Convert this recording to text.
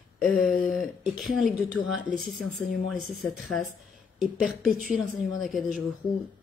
Écrire un livre de Torah, laisser ses enseignements, laisser sa trace et perpétuer l'enseignement d'Akadosh Baruch Hu.